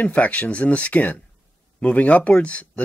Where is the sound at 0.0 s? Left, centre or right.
Left.